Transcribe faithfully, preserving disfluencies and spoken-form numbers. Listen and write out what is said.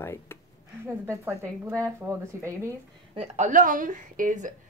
Like, there's a bedside table there for the two babies. And along is.